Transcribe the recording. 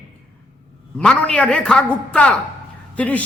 মাননীয় রেখা গুপ্তা, তিনি।